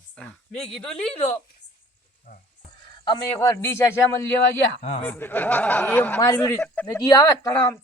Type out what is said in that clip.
મેં કીધું લીધો. અમે એકવાર ડીસા સામાન લેવા ગયા. એ મારી બેટી નદી આવે તડામ.